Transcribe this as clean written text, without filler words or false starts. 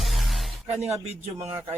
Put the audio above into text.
Kani nga video, mga ka.